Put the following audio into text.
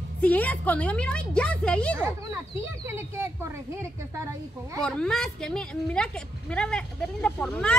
Si ella es cuando yo miro, ya se ha ido. Es una tía, tiene que corregir y que estar ahí con ella. Por más que, mira, Berlinda, por más.